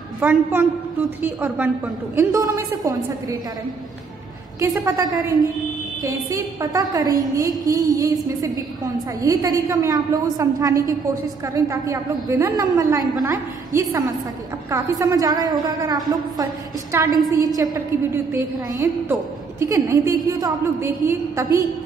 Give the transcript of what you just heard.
1.23 और 1.2, इन दोनों में से कौन सा ग्रेटर है, कैसे पता करेंगे, कैसे पता करेंगे कि ये इसमें से बिग कौन सा। यही तरीका मैं आप लोगों को समझाने की कोशिश कर रही हूँ ताकि आप लोग बिना नंबर लाइन बनाए ये समझ सके। अब काफ़ी समझ आ गया होगा अगर आप लोग स्टार्टिंग से ये चैप्टर की वीडियो देख रहे हैं तो, ठीक है। नहीं देखी हो तो आप लोग देखिए, तभी।